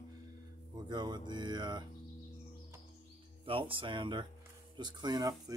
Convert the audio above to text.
We'll go with the belt sander. Just clean up the